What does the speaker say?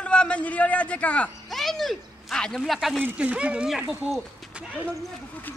Nĩwamenyire ũrĩa njĩkaga? Ah, nyamia kanini kĩhiki, nyamia ngũkũ. Nyamia ngũkũ.